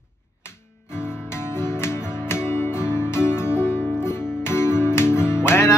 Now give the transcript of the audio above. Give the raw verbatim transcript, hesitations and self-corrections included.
When